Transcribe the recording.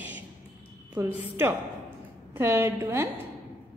Full stop. Third one.